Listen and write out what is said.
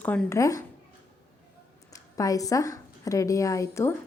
ಕೊಂಡ್ರೆ ಪಾಯಸ ರೆಡಿ ಆಯಿತು.